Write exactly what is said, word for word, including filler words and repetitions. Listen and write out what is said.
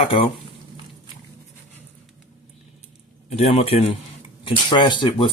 And then I can contrast it with